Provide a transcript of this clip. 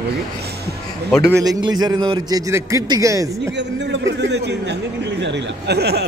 ഒടുവിൽ ഇംഗ്ലീഷ് അറിയുന്നവർ ചേച്ചിനെ കിട്ടി ഗൈസ്. ഞങ്ങൾക്ക് ഇംഗ്ലീഷ് അറിയില്ല.